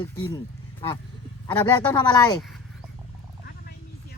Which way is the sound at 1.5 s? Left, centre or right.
Centre.